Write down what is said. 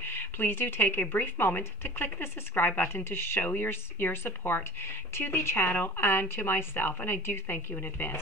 Please do take a brief moment to click the subscribe button to show your support to the channel and to myself, and I do thank you in advance.